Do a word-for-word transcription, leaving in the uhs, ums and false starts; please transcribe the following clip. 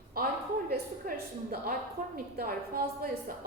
Alkol ve su karışımında alkol miktarı fazla ise.